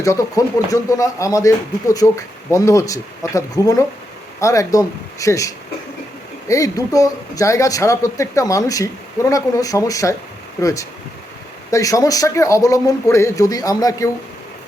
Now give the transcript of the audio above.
যতক্ষণ পর্যন্ত না আমাদের দুটো চোখ বন্ধ হচ্ছে, অর্থাৎ ঘুমোনো আর একদম শেষ, এই দুটো জায়গা ছাড়া প্রত্যেকটা মানুষই কোনো না কোনো সমস্যায় রয়েছে। তাই সমস্যাকে অবলম্বন করে যদি আমরা কেউ